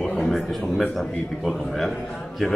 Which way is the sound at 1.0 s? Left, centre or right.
Centre.